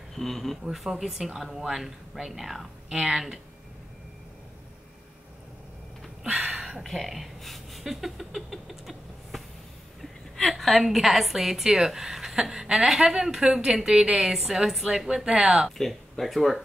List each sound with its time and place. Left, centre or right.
0.1 s a woman's voice: centre
0.7 s speech: centre
2.9 s speech: centre
6.3 s a sound: centre
6.8 s speech: centre
10.6 s a woman's voice: centre
13.4 s speech: right; by 14.9 s centre
15.1 s speech: centre
15.8 s a woman's voice: centre